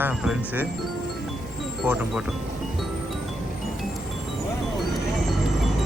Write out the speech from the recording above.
Friends போட்டும் போட்டும்.